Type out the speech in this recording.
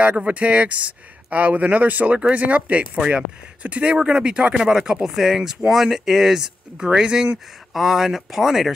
Agrivoltaics with another solar grazing update for you. So today we're going to be talking about a couple things. One is grazing on pollinator